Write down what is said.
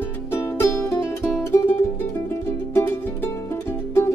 (no speech)